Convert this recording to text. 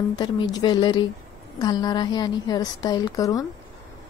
नंतर मी ज्वेलरी घालणार आहे आणि हेअरस्टाईल करून.